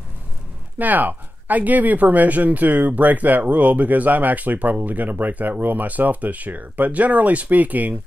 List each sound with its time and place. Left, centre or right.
0.7 s speech: right